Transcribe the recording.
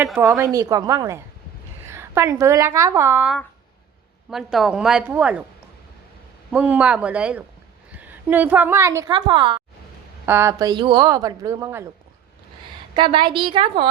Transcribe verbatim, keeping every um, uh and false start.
พอไม่มีความว่างแหละ ปันปือแล้วครับพอ มันตองไม่พัวลูก มึงมาเมื่อไรลูก หนุ่ยพอมานี่ครับพอ อ่าไปอยู่อ๋อปันปลือมั้งอะลูก กบายดีครับพอ.